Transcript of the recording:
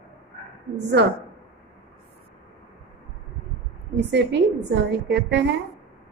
ज, इसे भी ज ही कहते हैं।